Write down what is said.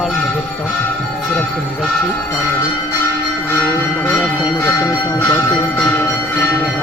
முகூர்த்தம் சிறப்பு நிகழ்ச்சி காணொளி.